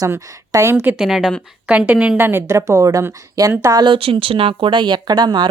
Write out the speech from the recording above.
టైంకి తినడం, కంటి నిండా నిద్రపోవడం, ఎంత ఆలోచించినా కూడా ఎక్కడా మార్పు.